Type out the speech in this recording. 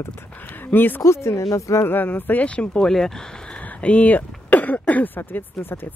Не искусственный, на настоящем поле. И, соответственно.